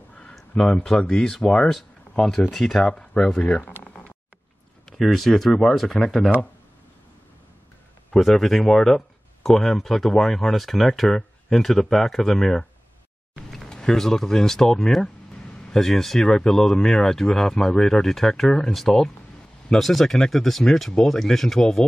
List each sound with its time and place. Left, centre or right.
0.1 s a sound: centre
0.8 s speech: centre
1.7 s speech: centre
4.9 s speech: centre
8.2 s speech: centre